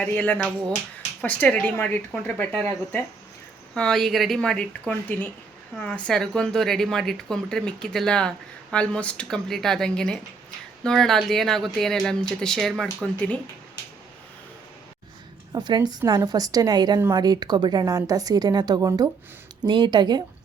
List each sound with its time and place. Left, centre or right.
0.0 s speech: left
3.8 s speech: centre
5.8 s speech: centre
13.1 s speech: centre
15.5 s a woman's voice: right